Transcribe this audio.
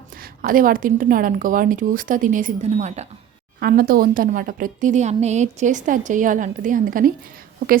అదే వాడు తింటున్నాడు అనుకో, వాడిని చూస్తా తినేసిద్ది అనమాట. అన్నతో వంతు అనమాట. ప్రతిదీ అన్న ఏది చేస్తే అది చేయాలంటది. అందుకని ఒకే.